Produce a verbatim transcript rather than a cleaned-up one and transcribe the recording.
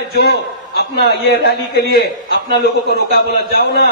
जो अपना ये रैली के लिए अपना लोगों को रोका, बोला जाओ ना।